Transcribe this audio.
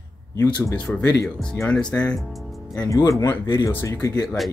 YouTube is for videos, you understand? And you would want videos so you could get like